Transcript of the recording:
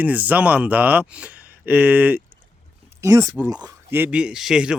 Zamanda Innsbruck diye bir şehri.